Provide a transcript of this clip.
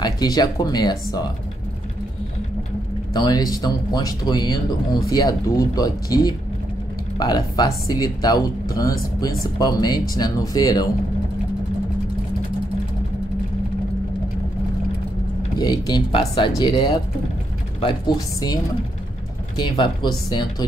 Aqui já começa, ó. Então eles estão construindo um viaduto aqui para facilitar o trânsito, principalmente, né, no verão. E aí quem passar direto vai por cima, quem vai para o centro.